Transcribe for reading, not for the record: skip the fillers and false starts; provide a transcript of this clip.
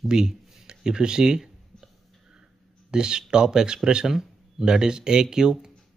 B. If you see this top expression, that is a cube.